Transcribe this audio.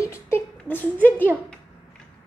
To take this video.